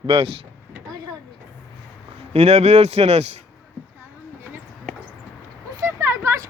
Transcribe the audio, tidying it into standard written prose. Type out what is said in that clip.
5. Hadi abi. İnebilirsiniz. Tamam gidelim. Bu sefer başka.